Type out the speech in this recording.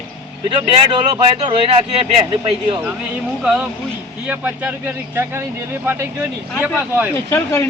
બીજો બે ડોલો ભાઈ તો રોઈ નાખી, એ ભેંસને પઈ દ્યો. તમે એમ હું કરો, હું ઈથી 50 રૂપિયા રિક્ષા કરી રેલવે ફાટક જોઈ ને ઈથી પાછો આવ્યો. સ્પેશિયલ કરીને.